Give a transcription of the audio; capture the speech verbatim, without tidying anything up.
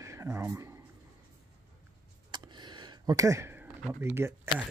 Um, okay, let me get at it.